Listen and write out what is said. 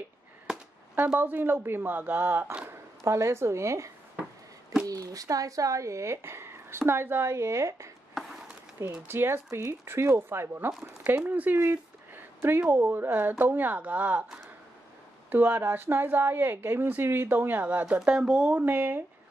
Unboxing လုပ်ပေးမှာကဘာလဲဆိုရင်ဒီ Sennheiser ရဲ့ဒီ GSP 305ပေါ့နော်။ Gaming Series 30 300ကသူကဒါ Sennheiser ရဲ့ Gaming Series 300ကသူတန်ဖိုးနဲ့